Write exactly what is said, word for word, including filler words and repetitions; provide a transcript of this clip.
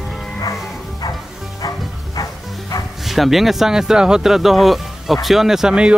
También están estas otras dos opciones, amigos.